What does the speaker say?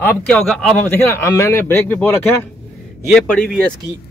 अब क्या होगा, अब हम देखें ना, अब मैंने ब्रेक भी बोल रखा है, ये पड़ी हुई है इसकी।